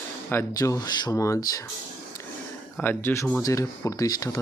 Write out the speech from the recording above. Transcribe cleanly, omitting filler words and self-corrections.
আর্য সমাজ। আর্য সমাজের প্রতিষ্ঠাতা।